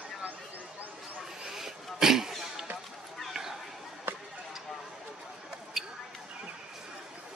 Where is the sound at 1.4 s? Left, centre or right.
Centre.